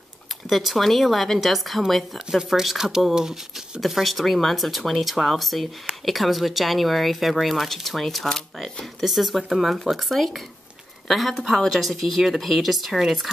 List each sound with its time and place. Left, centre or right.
0.5 s speech: centre
2.1 s speech: centre
3.8 s speech: centre